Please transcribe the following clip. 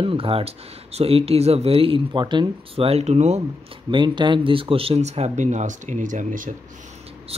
Ghats. So it is a very important soil to know. Many times these questions have been asked in examination.